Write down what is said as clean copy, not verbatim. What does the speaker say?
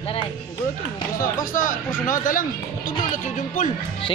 Basta, basta, kursunada lang. Tudlo na sa Jumpol.